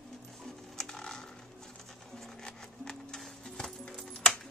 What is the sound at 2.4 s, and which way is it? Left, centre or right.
Music, centre.